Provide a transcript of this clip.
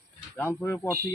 Ground ফ্লোরের পর থেকে।